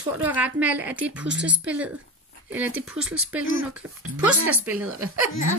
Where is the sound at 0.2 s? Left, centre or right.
Centre.